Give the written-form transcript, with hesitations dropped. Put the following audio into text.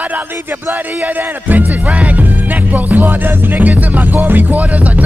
I leave you bloodier than a bitch's rag. Necro slaughters, niggas in my gory quarters. I